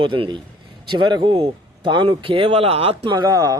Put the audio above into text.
పోతుంది. చివరకు తాను కేవల ఆత్మగా.